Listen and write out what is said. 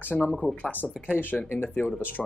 Taxonomical classification in the field of astronomy.